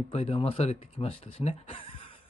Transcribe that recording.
いっぱい騙されてきましたしね。